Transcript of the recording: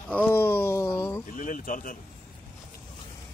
ఓ. ఇల్లు చాలు చాలు.